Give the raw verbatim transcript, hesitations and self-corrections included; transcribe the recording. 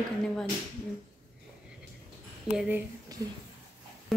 करने वाली हूँ। ये देखिए।